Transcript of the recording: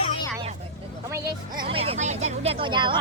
ઉડે તો જાઓ.